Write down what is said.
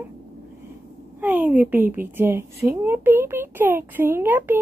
Hi, baby Jackson, baby Jackson, baby.